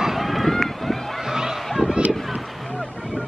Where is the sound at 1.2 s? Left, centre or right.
Centre.